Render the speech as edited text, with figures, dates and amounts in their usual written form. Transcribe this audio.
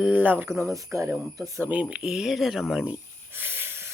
എല്ലാവർക്കും നമസ്കാരം. ഇപ്പം സമയം 7:30 മണി.